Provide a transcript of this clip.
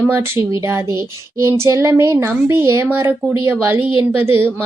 ஏமாற்றி விடாதே. என் செல்லமே, நம்பி ஏமாறக்கூடிய வழி என்பது.